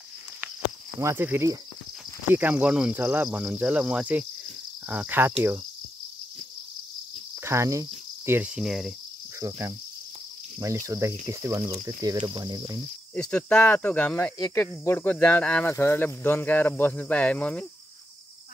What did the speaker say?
उहाँ चाहिँ फेरि के काम गर्नुहुन्छ होला भन्नुहुन्छ होला, उहाँ चाहिँ खाते हो, खाने तेर्सिने अरे उसको काम। मैले सोद्धाखेरि त्यस्तै भन्नुभएको थियो, त्यही भएर भनेको होइन। यस्तो तातो घाममा एक एक बोटको जाँड आमा छोराले दन्काएर बस्नु पाए है मम्मी।